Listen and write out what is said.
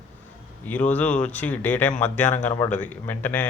ఈరోజు వచ్చి day time మధ్యాహ్నం కనబడ్డది. వెంటనే.